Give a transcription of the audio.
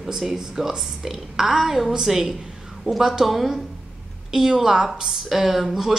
Vocês gostem. Ah, eu usei o batom e o lápis.